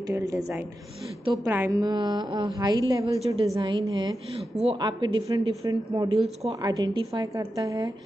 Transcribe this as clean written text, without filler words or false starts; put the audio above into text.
Detail design. तो prime high level जो design है वो आपके different different modules को आइडेंटिफाई करता है।